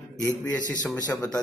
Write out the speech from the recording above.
एक भी ऐसी समस्या बता।